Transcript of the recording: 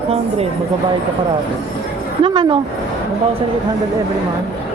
100, magbabayad ka parati. Ng ano? 1,800 every month.